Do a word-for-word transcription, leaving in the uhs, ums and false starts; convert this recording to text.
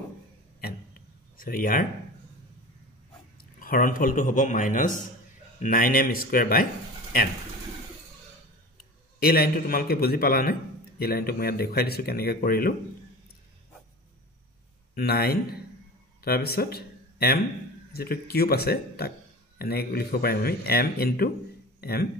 N. So ইয়াৰ হৰণফলটো হ'ব minus nine m square by n. এই লাইনটো তোমালোকে বুজি পালানে? এই লাইনটো মই ইয়াত দেখুৱাই দিছোঁ কেনেকৈ কৰিলোঁ। নাইন, তাৰপিছত এম যিটো কিউব আছে, তাক এনেকৈ লিখিব পাৰিম আমি M into M.